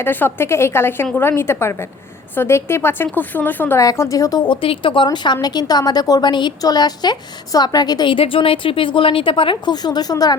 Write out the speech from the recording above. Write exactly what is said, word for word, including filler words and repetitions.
সব থেকে এই কালেকশনগুলো নিতে পারবেন। সো দেখতেই পাচ্ছেন খুব সুন্দর সুন্দর। এখন যেহেতু অতিরিক্ত গরম, সামনে কিন্তু আমাদের কোরবানি ঈদ চলে আসছে, সো আপনারা কিন্তু ঈদের জন্য এই থ্রি পিসগুলো নিতে পারেন, খুব সুন্দর সুন্দর।